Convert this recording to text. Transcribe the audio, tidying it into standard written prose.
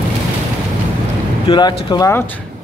Do you like to come out?